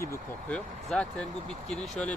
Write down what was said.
Gibi kokuyor. Zaten bu bitkinin şöyle